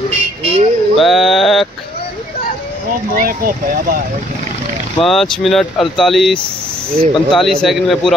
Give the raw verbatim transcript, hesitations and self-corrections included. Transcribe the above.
Back. पाँच minute अड़तालीस पैंतालीस सेकंड में पूरा।